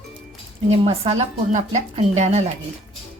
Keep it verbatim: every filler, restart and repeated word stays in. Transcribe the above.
म्हणजे मसाला पूर्ण आपल्या अंड्यांना लागेल.